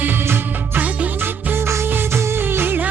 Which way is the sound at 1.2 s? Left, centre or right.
Right.